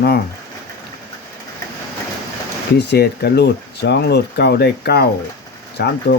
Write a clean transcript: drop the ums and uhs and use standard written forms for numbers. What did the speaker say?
เนาะ พิเศษกระลูด2ลูด9ได้9 3ตัว